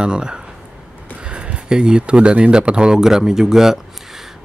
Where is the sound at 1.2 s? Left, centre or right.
Right.